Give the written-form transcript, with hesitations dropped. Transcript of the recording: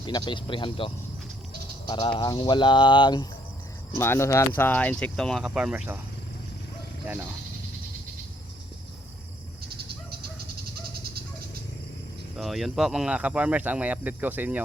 Pinapa-sprayhan ko para ang walang maanuhan sa insekto mga ka-farmers, oh. Yan oh. So yun po mga ka-farmers ang may update ko sa inyo.